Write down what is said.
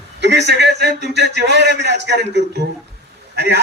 तुम्ही सगळेजण तुमच्या जीवावर आम्ही राजकारण करतो आणि.